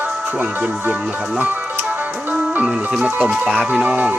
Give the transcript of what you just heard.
ช่วงเย็นๆนะครับเนาะ โอ้ย มื้อนี้สิมาต้มปลาพี่น้อง